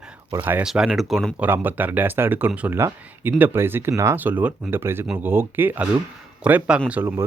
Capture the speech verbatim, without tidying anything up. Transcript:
ஒரு highest van எடுக்கணும், ஒரு ஐம்பத்தாறு டேஷ் தான் எடுக்கணும்னு சொல்லலாம். இந்த ப்ரைஸுக்கு நான் சொல்லுவேன், இந்த ப்ரைஸுக்கு உங்களுக்கு ஓகே. அதுவும் குறைப்பாங்கன்னு சொல்லும்போது.